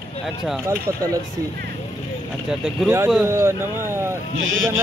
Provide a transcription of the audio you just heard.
اچھا۔ کل پتہ لڳسی۔ اچھا، تے گروپ؟ اڄ نواں تقریباً۔